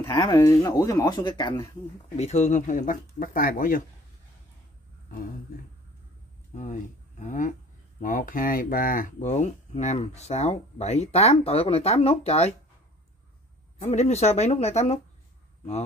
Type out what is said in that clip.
Thả mà nó ủi cái mỏ xuống cái cành, bị thương không? Hay bắt tay bỏ vô. Rồi, đó. 1 2 3 4 5 6 7 8. Trời ơi, con này 8 nút trời. Mình đếm sơ 7 nút này 8 nút. 1.